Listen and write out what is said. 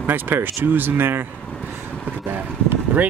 Nice pair of shoes in there. Look at that.